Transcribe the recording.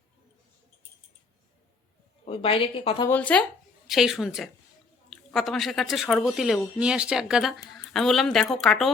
ওই বাইরে কে কথা বলছে সেই শুনছে। কত মাসে কাটছে সরবতি লেবু নিয়ে আসছে এক গাদা। আমি বললাম দেখো কাটো।